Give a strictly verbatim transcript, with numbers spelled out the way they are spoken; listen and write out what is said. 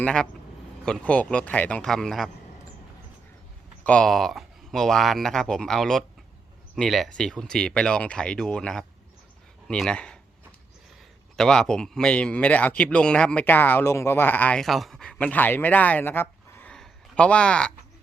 นะครับ ขนโคกรถไถทองคำนะครับ ก็เมื่อวานนะครับ ผมเอารถ นี่แหละสี่คูณสี่ไปลองไถดูนะครับ นี่นะ แต่ว่าผมไม่ไม่ได้เอาคลิปลงนะครับ ไม่กล้าเอาลงเพราะว่าอายเขา มันไถไม่ได้นะครับ เพราะว่า